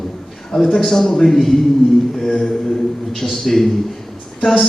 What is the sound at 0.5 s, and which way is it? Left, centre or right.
A man's voice, centre.